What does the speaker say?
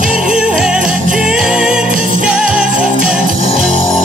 At you and I can't disguise. I've got.